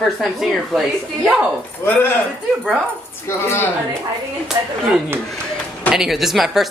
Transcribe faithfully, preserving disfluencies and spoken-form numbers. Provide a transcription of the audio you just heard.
First time seeing your place. Yo! What up? What it do, bro? What's going on? Are they hiding inside the Get in here. Anywho, this is my first